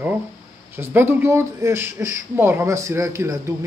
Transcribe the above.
Jó? És ezt bedugod, és marha messzire ki lehet dugni.